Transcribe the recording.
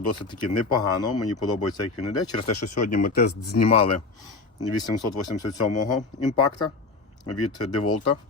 Досить таки непогано, мені подобається, як він іде. Через те, що сьогодні ми тест знімали 887-го імпакта від Деволта.